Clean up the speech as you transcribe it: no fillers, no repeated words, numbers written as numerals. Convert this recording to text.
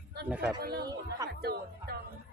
นะครับ ผักกูด จอง